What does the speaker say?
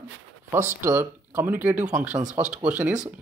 First, communicative functions. First question is,